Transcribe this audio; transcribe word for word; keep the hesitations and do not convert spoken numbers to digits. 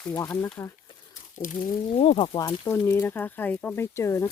หวานนะคะ โอ้โหผักหวานต้นนี้นะคะ ใครก็ไม่เจอนะคะ